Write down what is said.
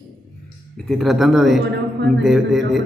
Estoy tratando de.